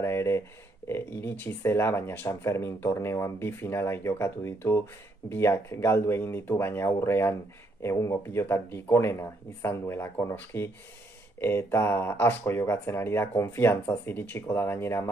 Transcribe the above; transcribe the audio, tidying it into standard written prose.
Ere iritsi zela, baina San Fermin torneoan bi finalak jokatu ditu, biak galdu egin ditu, baina aurrean egungo pilotaririk onena izan duelako noski, eta asko jokatzen ari da, konfiantzaz iritsiko da gainera.